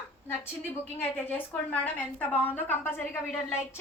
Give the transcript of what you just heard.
నచ్చింది బుకింగ్ అయితే చేసుకోండి మేడం. ఎంత బాగుందో. కంపల్సరీగా వీడియోని లైక్.